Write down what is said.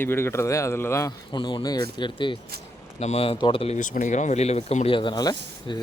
வீடு கட்டுறதை அதில் தான் ஒன்று ஒன்று எடுத்து எடுத்து நம்ம தோட்டத்தில் யூஸ் பண்ணிக்கிறோம். வெளியில் விற்க முடியாதனால. இது.